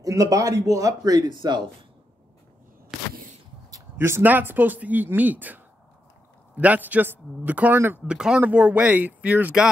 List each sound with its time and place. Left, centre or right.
0.0 s a man's voice: right
3.7 s a sound: right
4.2 s speech: right
8.1 s speech: centre